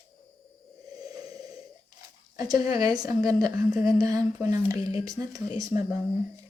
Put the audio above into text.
At saka guys, ang kagandahan po ng bay leaves na to is mabango.